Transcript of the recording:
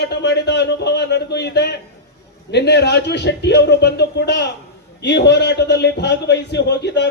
ಮಾಡಿದ ಅನುಭವ ನನಗೂ ಇದೆ. ನಿನ್ನೆ ರಾಜು ಶೆಟ್ಟಿ ಅವರು ಬಂದು ಕೂಡ ಈ ಹೋರಾಟದಲ್ಲಿ ಭಾಗವಹಿಸಿ ಹೋಗಿದ್ದಾರೆ.